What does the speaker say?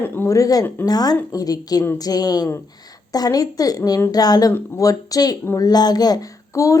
முருகன் நான் இருக்கின்றேன். தனித்து நின்றாலும் ஒற்றை முள்ளாக.